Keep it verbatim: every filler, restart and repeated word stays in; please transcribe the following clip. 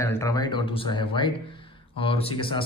Ultra wide और दूसरा है वाइड। और उसी के साथ।